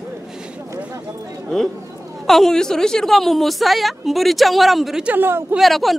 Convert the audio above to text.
Ankubise urushyi rwo mu musaya, mbura icyo nkora, mbura icyo kubera ko.